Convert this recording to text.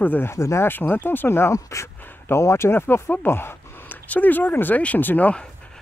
For the national anthem, so now don't watch NFL football. So these organizations, you know,